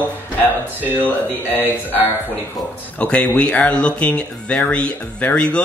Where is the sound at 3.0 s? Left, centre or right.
Centre.